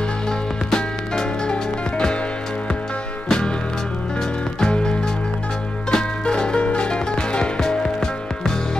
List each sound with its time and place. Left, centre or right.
0.7 s music: centre
3.3 s music: centre
4.6 s music: centre